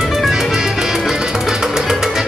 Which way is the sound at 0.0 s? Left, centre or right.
Centre.